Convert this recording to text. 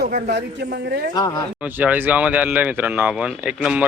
चाळीसगावमध्ये आलेलो आहे मित्रांनो आपण. एक नंबर.